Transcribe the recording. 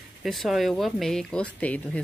Pessoal, eu amei, gostei do resultado.